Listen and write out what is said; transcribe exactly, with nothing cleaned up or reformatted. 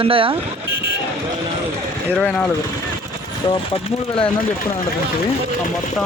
ఉన్నాయా? ఇరవై నాలుగు. సో పదమూడు వేల ఐదు వందలు చెప్తున్నాను ఫ్రెండ్స్ ఇవి. ఆ మొత్తం.